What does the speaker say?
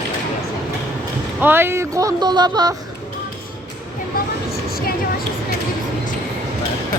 Ay, gondola bak. Hem babam için işkence başlasın hem de bizim için.